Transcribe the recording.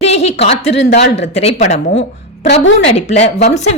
வைதேகி காத்திருந்தாள்ன்ற திரைப்படமும் பிரபு நடிப்புல வம்ச.